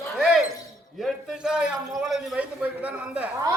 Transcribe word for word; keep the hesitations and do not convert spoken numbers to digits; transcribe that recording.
ஏய், எடுத்துட்டா என் முகலை நீ வயித்து போய் தானே வந்த.